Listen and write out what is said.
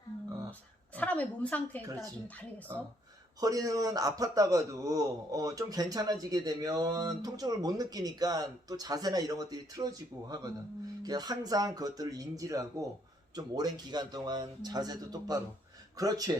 사람의 몸 상태에 따라 그렇지. 좀 다르겠어. 허리는 아팠다가도 좀 괜찮아지게 되면 통증을 못 느끼니까 또 자세나 이런 것들이 틀어지고 하거든. 그래서 항상 그것들을 인지를 하고 좀 오랜 기간 동안 자세도 똑바로. 그렇지.